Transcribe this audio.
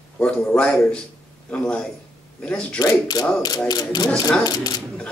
Working with writers, and I'm like, man, that's Drape, dog. Like, no, it's not. And